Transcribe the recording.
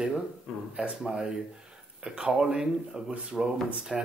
As my calling with Romans 10.